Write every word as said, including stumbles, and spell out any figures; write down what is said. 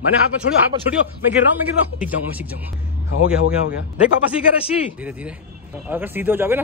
मैंने हाथ में छोड़ियो, हाथ में छोड़ियो, मैं गिर रहा हूँ, मैं गिर रहा हूँ। सीख जाऊंगा, मैं सीख जाऊंगा। हाँ, हो गया हो गया हो गया। देख पापा सीख गए रशी। धीरे धीरे, अगर सीधे हो जाओगे ना।